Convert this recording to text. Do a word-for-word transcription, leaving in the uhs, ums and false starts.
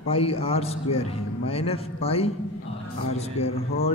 Pi are square है, minus pi r square whole.